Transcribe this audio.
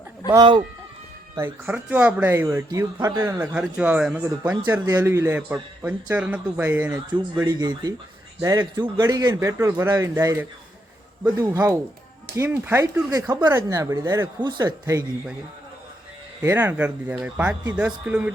બાવ ભાઈ, ખર્ચો આપણે આવ્યો, ટ્યુબ ફાટે ને એટલે ખર્ચો આવે. મેં કીધું પંચરથી હલવી લે, પણ પંચર નહોતું ભાઈ, એને ચૂપ ગળી ગઈ હતી. ડાયરેક્ટ ચૂપ ગળી ગઈ ને પેટ્રોલ ભરાવીને ડાયરેક્ટ બધું હાવ કેમ ફાટ્યું કંઈ ખબર જ ના પડી. ડાયરેક્ટ ખુશ જ થઈ ગઈ. પછી હેરાન કરી દીધા ભાઈ, 5થી 10 કિલોમીટર.